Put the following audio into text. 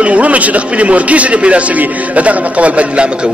وروڼو چې د خپلې مورکۍ څخه پیدا شوي، د دغه په قول باندې لا مه کوئ.